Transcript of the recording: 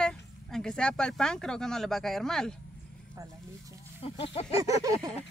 Aunque sea para el pan, creo que no le va a caer mal. Para la lucha.